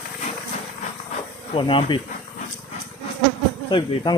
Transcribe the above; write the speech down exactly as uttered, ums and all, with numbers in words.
ขวดน้ำปี ใส่ตีตั้ง